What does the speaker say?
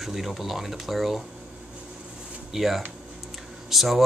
Usually don't belong in the plural. Yeah. So,